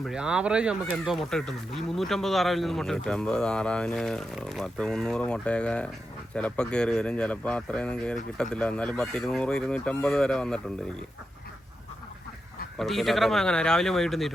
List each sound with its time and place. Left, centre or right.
0.0 s speech: centre
12.7 s speech: centre